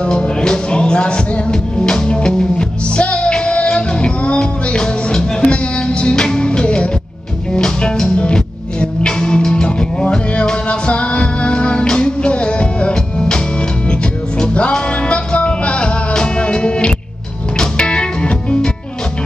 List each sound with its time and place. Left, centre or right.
0.0 s music: centre
14.4 s music: left